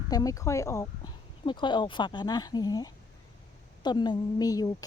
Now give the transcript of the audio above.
แต่ไม่ค่อยออก ฝักอะนะนี่ ต้นหนึ่งมีอยู่